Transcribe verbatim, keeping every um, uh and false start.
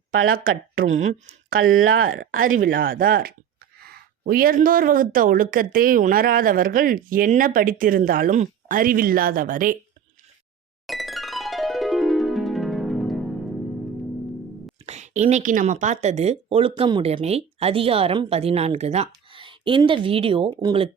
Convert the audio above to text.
பல கற்றும் கல்லார் அறிவிலாதார். உயர்ந்தோர் வகுத்த ஒழுக்கத்தை உணராதவர்கள் என்ன படித்திருந்தாலும் அறிவில்லாதவரே. இன்னைக்கு நம்ம பார்த்தது ஒழுக்கமுடைமை அதிகாரம் பதினான்கு தான். இந்த வீடியோ உங்களுக்கு.